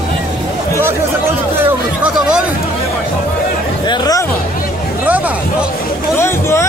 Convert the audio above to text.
Tô aqui você falou de quê, Bruno? Qual é o teu nome? É Rama. Rama? 2 do